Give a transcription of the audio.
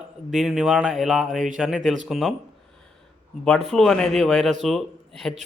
దీని నివారణ ఎలా అనే విషయాన్ని తెలుసుకుందాం. బర్డ్ ఫ్లూ అనేది వైరస్.